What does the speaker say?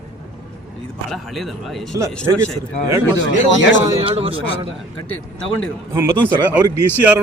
ಇದು ಬಹಳ ಹಳೇದಲ್ವಾ? ಎಷ್ಟು ವರ್ಷ ಆಯ್ತು? 2 ವರ್ಷ. ಕಟ್ಟಿ ತಗೊಂಡಿರು. ಹಾಂ, ಮತ್ತೊಂದು ಸರ್, ಅವ್ರಿಗೆ DC.